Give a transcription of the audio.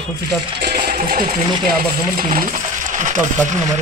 हो चुका था। उसके ट्रेनों के आवागमन के लिए उसका उद्घाटन हमारे।